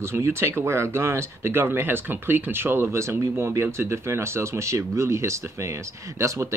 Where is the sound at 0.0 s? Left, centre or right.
Right.